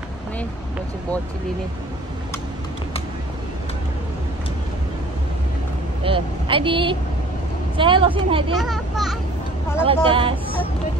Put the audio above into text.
Nih, bocil-bocil ini. Heidi. Say hello sini, Heidi. Halo, guys.